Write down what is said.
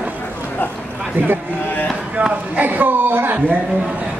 Ecco, viene.